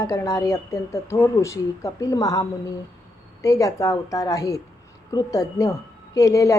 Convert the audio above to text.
करणारे अत्यंत थोर ऋषी कपिल महामुनी ते ज्याचा अवतार आहेत. कृतज्ञ, केलेल्या.